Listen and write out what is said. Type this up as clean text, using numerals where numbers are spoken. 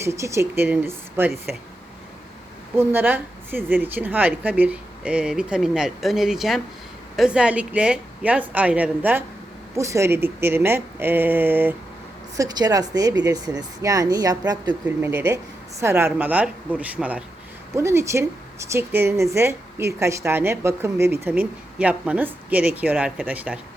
Çiçekleriniz var ise bunlara sizler için harika bir vitaminler önereceğim. Özellikle yaz aylarında bu söylediklerime sıkça rastlayabilirsiniz. Yani yaprak dökülmeleri, sararmalar, buruşmalar. Bunun için çiçeklerinize birkaç tane bakım ve vitamin yapmanız gerekiyor arkadaşlar.